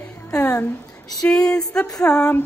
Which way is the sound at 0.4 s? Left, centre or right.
Left.